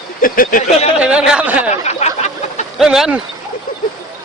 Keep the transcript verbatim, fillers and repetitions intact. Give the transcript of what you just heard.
ไม่เหมือนครับ ไม่เหมือน